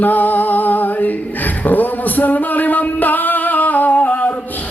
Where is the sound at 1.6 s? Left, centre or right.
Left.